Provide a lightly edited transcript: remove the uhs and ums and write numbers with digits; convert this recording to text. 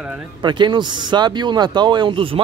Para quem não sabe, o Natal é um dos